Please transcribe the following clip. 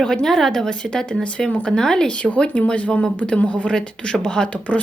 Доброго дня, рада вас вітати на своєму каналі. Сьогодні ми з вами будемо говорити дуже багато про